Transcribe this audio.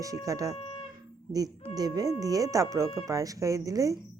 শিখাটা দেবে, দিয়ে তারপরে ওকে পায়েস খাইয়ে দিলেই।